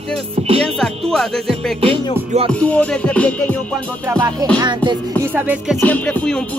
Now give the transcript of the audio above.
Piensa, actúa desde pequeño. Yo actúo desde pequeño cuando trabajé antes. Y sabes que siempre fui un puto.